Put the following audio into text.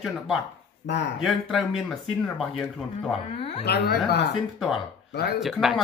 ជនបទ បាទ យើងត្រូវមានម៉ាស៊ីនរបស់យើងខ្លួនផ្ទាល់ ត្រូវហើយបាទ ម៉ាស៊ីនផ្ទាល់ ត្រូវ ក្នុង។